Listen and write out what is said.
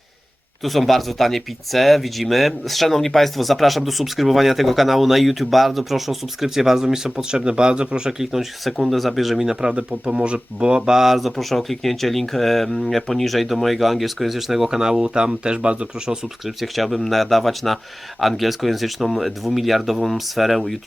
Tu są bardzo tanie pizze, widzimy. Szanowni Państwo, zapraszam do subskrybowania tego kanału na YouTube. Bardzo proszę o subskrypcję, bardzo mi są potrzebne. Bardzo proszę kliknąć, sekundę zabierze mi, naprawdę pomoże, bo bardzo proszę o kliknięcie link poniżej do mojego angielskojęzycznego kanału. Tam też bardzo proszę o subskrypcję. Chciałbym nadawać na angielskojęzyczną dwumiliardową sferę.